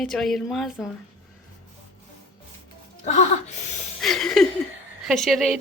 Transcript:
Hiç ayırmaz mı? Kaşarı.